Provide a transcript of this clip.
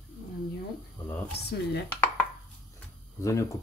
Oignon. Voilà. بسم الله. Les oignons.